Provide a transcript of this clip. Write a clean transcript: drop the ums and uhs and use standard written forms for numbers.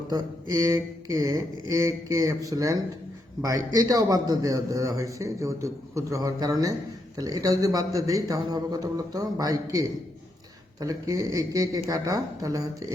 তো A K epsilon by, এটাও বাদ দেওয়া দেওয়া হয়েছে যেহেতু ক্ষুদ্র হওয়ার কারণে। তাহলে এটা যদি বাদ দিয়ে দিই, তাহলে হবে কত বলতো? বাই কে। তাহলে কে, এই কে কে কাটা, তাহলে হচ্ছে।